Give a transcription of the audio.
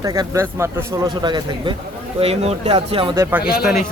টাকার ড্রেস মাত্র 1600 টাকায় থাকবে। তো এই মুহূর্তে আছে আমাদের পাকিস্তানি।